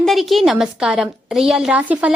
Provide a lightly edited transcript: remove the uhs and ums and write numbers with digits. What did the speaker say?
అందరికీ నమస్కారం. రియల్ రాశిఫల.